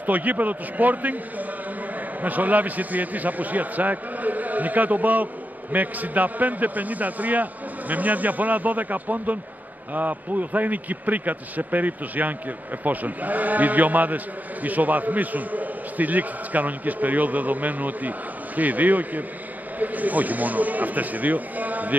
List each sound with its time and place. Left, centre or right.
0.0 s speech: right